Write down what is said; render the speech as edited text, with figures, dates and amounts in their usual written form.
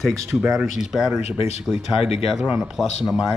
Takes two batteries. These batteries are basically tied together on a plus and a minus.